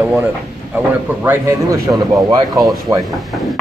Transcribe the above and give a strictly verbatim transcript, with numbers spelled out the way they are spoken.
I wanna, I wanna put right hand English on the ball. Why I call it swiping.